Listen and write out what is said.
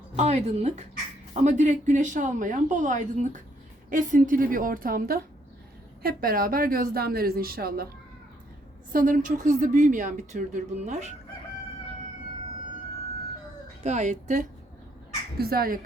Aydınlık ama direkt güneş almayan bol aydınlık, esintili bir ortamda hep beraber gözlemleriz inşallah. Sanırım çok hızlı büyümeyen bir türdür bunlar. Gayet de güzel.